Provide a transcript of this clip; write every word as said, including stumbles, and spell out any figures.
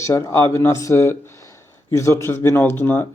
Abi nasıl yüz otuz bin olduğuna.